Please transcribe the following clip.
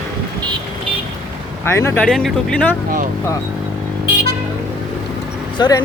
आहे ना, गाडी यांनी ठोकली ना? हो. हां सर.